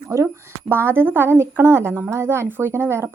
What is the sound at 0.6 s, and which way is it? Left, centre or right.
A woman's voice, right.